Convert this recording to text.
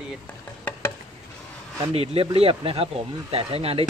กันดีดเรียบๆนะครับผมแต่ใช้งานได้